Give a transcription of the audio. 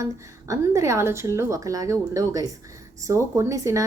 అందరి ఆలోచనలు ఒకలాగే ఉండవు గైస్. సో కొన్ని.